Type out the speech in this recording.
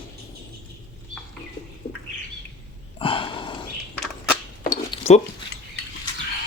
ฟึบ